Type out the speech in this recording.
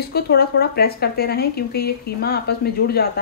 इसको थोड़ा थोड़ा प्रेस करते रहें क्योंकि ये कीमा आपस में जुड़ जाता।